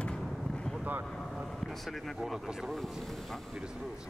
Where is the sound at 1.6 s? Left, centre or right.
Centre.